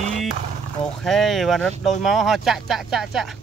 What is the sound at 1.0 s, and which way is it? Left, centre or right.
Speech, centre.